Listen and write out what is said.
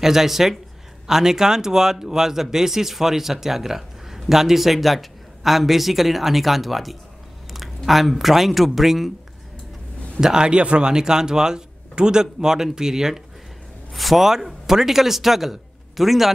As I said, Anekantvad was the basis for his Satyagraha. Gandhi said that I am basically an Anekantwadi. I am trying to bring the idea from Anekantvad to the modern period for political struggle. During the